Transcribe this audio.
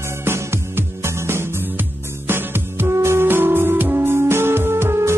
(no speech)